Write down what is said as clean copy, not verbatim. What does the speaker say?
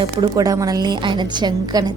ఎప్పుడు కూడా మనల్ని ఆయన చంకన.